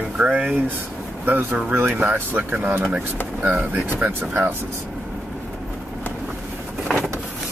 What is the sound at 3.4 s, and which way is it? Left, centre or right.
Speech, centre.